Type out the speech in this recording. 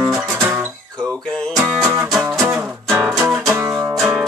Cocaine.